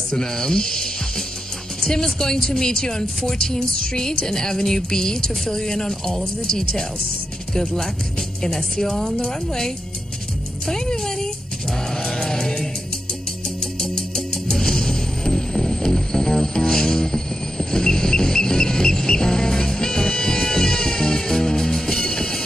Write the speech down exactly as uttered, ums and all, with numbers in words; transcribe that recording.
S and M. Tim is going to meet you on fourteenth Street and Avenue B to fill you in on all of the details. Good luck, and I see you all on the runway. Bye, everybody. Bye.